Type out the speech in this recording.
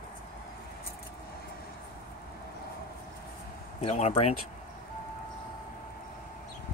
You don't want a branch?